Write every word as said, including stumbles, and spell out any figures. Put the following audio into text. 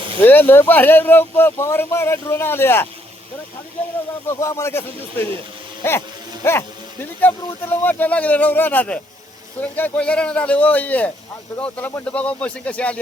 हे लय भारी आहे राव, प- फवारे मारा ड्रोन आले. जरा खाली काय राव, जरा बघू आम्हाला कसं दिसतंय हे. हे, हे, हेलिकॉप्टर उतरलं वाटायला लागलं राव रानात. सुरज काय कोयला रानात आले हो. हे आलतो गावताला म्हणलं बघा मशीन कशी आली.